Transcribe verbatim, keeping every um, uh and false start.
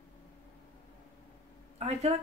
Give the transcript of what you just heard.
I feel like